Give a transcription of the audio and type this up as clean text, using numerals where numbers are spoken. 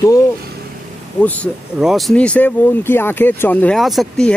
तो उस रोशनी से वो उनकी आंखें चौंधिया सकती है।